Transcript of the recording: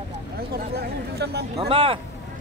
Mama!